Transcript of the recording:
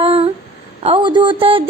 Avadhoot.